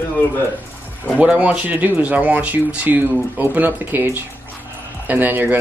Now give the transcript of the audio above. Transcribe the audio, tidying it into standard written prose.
A little bit. What I want you to do is I want you to open up the cage, and then you're going